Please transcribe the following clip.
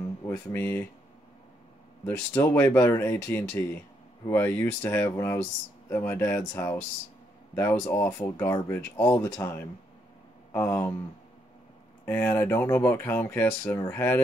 With me. They're still way better than AT&T, who I used to have when I was at my dad's house. That was awful garbage all the time. And I don't know about Comcast because I've never had